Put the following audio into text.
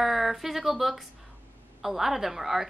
Her physical books, a lot of them were